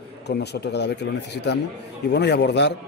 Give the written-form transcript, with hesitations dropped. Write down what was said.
Con nosotros cada vez que lo necesitamos y bueno, y abordar.